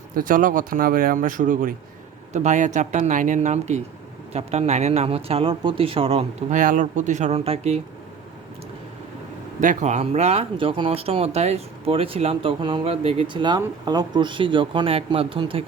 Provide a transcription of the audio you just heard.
তো চলো কথা না বেড়ে আমরা শুরু করি। তো ভাইয়া চ্যাপ্টার 9-এর নাম কি? চ্যাপ্টার 9-এর নাম হচ্ছে আলোর প্রতিসরণ। তো ভাই আলোর প্রতিসরণটা কি? দেখো, আমরা যখন অষ্টম অধ্যায় পড়েছিলাম তখন আমরা দেখেছিলাম আলোক রশ্মি যখন এক মাধ্যম থেকে